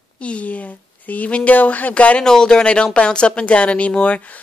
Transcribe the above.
Yeah. See, even though I've gotten older and I don't bounce up and down anymore,